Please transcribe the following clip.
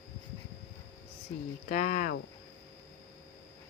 49